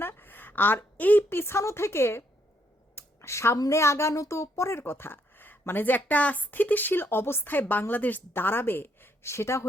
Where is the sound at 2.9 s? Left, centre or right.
Left.